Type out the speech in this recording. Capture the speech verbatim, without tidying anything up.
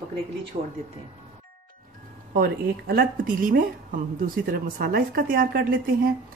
पकने के लिए छोड़ देते हैं। और एक अलग पतीली में हम दूसरी तरफ मसाला इसका तैयार कर लेते हैं।